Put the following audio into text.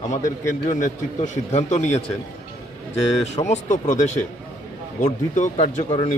আমাদের কেন্দ্রীয় নেতৃত্ব সিদ্ধান্ত নিয়েছেন যে সমস্ত প্রদেশে বর্ধিত কার্যকারিণী।